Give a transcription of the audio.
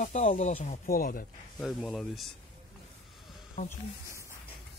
Oldilar shuni pola deb. Ay, молодец.